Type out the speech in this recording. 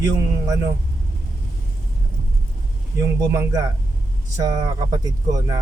Yung ano, yung bumangga sa kapatid ko na.